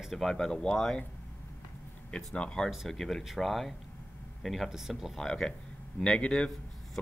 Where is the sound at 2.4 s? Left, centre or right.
Centre.